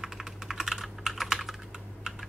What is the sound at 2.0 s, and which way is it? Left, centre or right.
Typing, centre.